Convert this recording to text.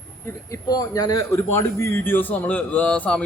ഇപ്പോൾ ഞാൻ ഒരുപാട് വീഡിയോസ് നമ്മൾ സ്വാമി.